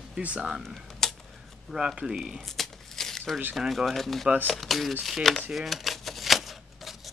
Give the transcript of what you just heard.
Usan. Rock Lee. So we're just going to go ahead and bust through this case here.